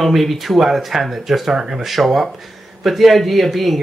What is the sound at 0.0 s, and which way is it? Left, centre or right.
Speech, centre.